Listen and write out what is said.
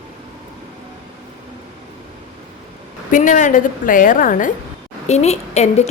പിന്നെ വേണ്ടത് പ്ലെയറാണ്. ഇനി എൻഡ്.